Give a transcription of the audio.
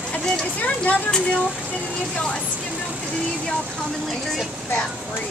And then is there another milk that any of y'all, a skim milk that any of y'all commonly drink? Fat free.